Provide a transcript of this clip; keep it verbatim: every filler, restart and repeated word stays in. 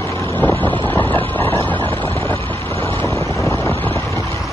(no speech)